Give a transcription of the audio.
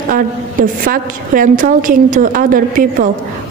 Are the facts when talking to other people.